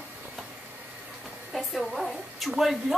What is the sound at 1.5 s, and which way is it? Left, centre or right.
A woman's voice, centre.